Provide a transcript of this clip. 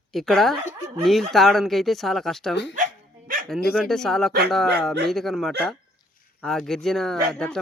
ఇక్కడ నీళ్ళు తాగడానికి అయితే చాలా కష్టం, ఎందుకంటే చాలా కొండ మీదకనమాట. ఆ గిరిజన దట్ట.